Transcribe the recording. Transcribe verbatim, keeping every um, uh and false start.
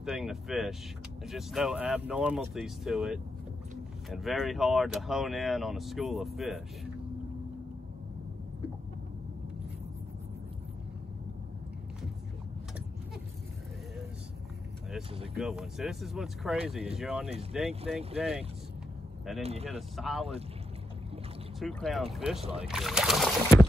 Thing to fish. There's just no abnormalities to it, and very hard to hone in on a school of fish. There it is. This is a good one. So this is what's crazy, is you're on these dink, dink, dinks, and then you hit a solid two pound fish like this.